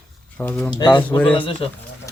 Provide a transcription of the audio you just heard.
সারা জীবন touch বেড়ে। 200।